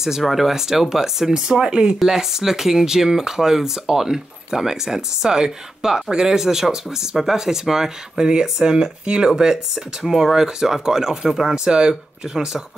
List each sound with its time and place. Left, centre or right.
0.0 s speech: centre